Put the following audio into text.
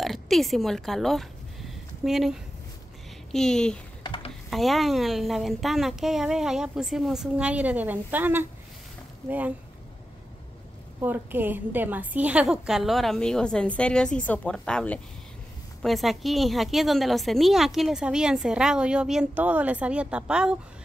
Fuertísimo el calor. Miren. Y allá en la ventana aquella vez, allá pusimos un aire de ventana. Vean. Porque demasiado calor, amigos, en serio, es insoportable. Pues aquí es donde los tenía, aquí les había encerrado yo bien todo, les había tapado.